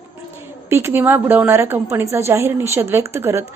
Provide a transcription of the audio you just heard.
पीक विमा बुडवणाऱ्या कंपनीचा जाहीर निषेध व्यक्त करत.